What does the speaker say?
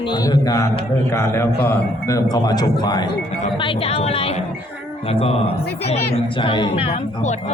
เลิกงานเลิกการแล้วก็เริ่มเข้ามาชมควายนะครับ ไปจะเอาอะไร แล้วก็ให้กำลังใจ เข้าห้องน้ำปวด